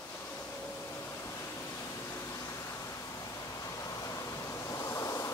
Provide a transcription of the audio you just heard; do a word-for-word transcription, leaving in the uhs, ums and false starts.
(no speech)